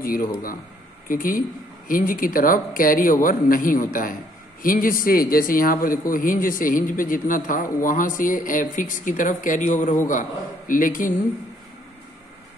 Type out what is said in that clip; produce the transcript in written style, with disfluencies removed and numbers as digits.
Zero होगा, क्योंकि hinge की तरफ कैरी ओवर नहीं होता है। हिंज से जैसे यहाँ पर देखो, हिंज से हिंज पे जितना था वहां से फिक्स की तरफ कैरी ओवर होगा, लेकिन।